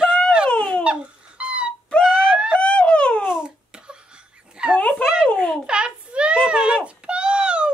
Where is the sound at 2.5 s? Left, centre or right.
Left.